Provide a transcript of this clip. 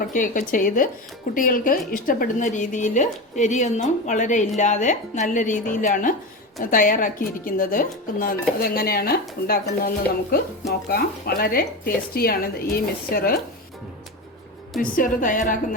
ഒക്കെ ചെയ്ത് കുട്ടികൾക്ക് ഇഷ്ടപ്പെടുന്ന രീതിയിൽ എരിയൊന്നും വളരെ ഇല്ലാതെ നല്ല രീതിയിലാണ് തയ്യാറാക്കിയിരിക്കുന്നത്. അതെങ്ങനെയാണ് ഉണ്ടാക്കുന്നതെന്ന് നമുക്ക് നോക്കാം. വളരെ ടേസ്റ്റിയാണ് ഈ മിക്സ്ചർ തയ്യാറാക്കുന്ന.